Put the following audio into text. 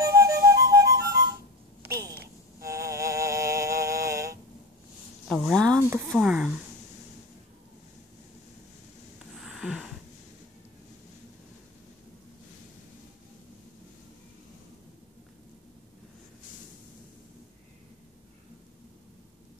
Around the farm.